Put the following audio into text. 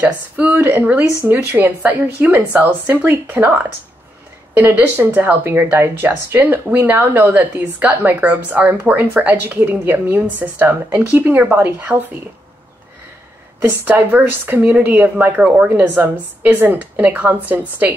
Digest food and release nutrients that your human cells simply cannot. In addition to helping your digestion, we now know that these gut microbes are important for educating the immune system and keeping your body healthy. This diverse community of microorganisms isn't in a constant state.